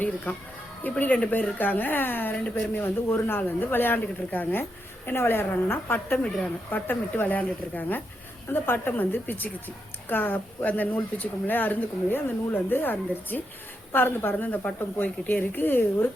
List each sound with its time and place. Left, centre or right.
0.3 s a woman's voice: left